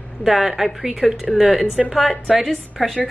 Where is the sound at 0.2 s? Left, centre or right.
Centre.